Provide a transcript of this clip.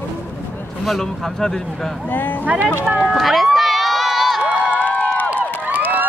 정말 너무 감사드립니다. 네. 잘했어요. 잘했어요.